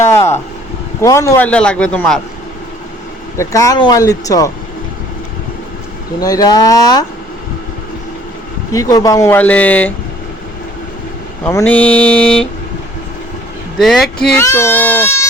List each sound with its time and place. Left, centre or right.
0.1 s vehicle: centre
1.0 s a man's voice: centre
3.3 s speech: centre
6.1 s speech: centre
8.7 s speech: centre
11.4 s a man's voice: centre
13.7 s a man's voice: centre